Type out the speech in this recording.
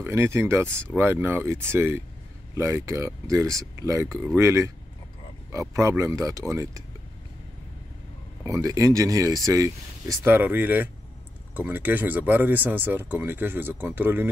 Anything that's right now, it's a like there is like really a problem that on it, on the engine here, it say start a relay, communication with the battery sensor, communication with the control unit.